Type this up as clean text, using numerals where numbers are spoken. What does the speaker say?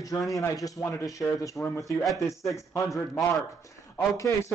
Journey, and I just wanted to share this room with you at this 600 mark. Okay, so.